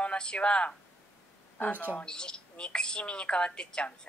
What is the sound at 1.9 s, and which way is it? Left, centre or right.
A woman's voice, centre.